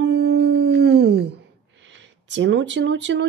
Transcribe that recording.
Тяну, тяну, тяну.